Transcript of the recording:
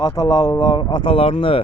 Atalarını.